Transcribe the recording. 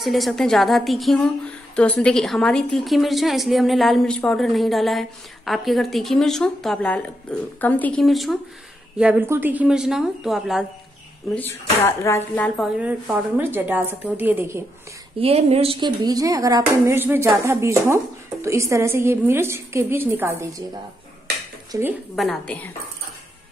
ले सकते हैं, ज़्यादा तीखी हो तो उसमें देखिए हमारी तीखी मिर्च है इसलिए हमने लाल मिर्च पाउडर नहीं डाला है। आपकी अगर तीखी मिर्च हो तो आप लाल, कम तीखी मिर्च हो या बिल्कुल तीखी मिर्च ना हो तो आप लाल मिर्च, लाल पाउडर मिर्च डाल सकते हो। ये देखिए ये मिर्च के बीज हैं, अगर आपके मिर्च में ज़्यादा बीज हो तो इस तरह से ये मिर्च के बीज निकाल दीजिएगा आप। चलिए बनाते हैं।